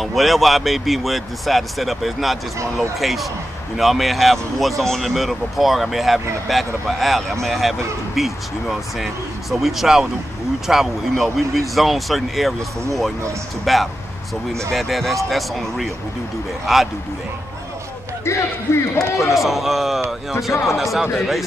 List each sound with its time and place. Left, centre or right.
0.0 s speech: centre
18.9 s a man's voice: left
19.3 s speech: centre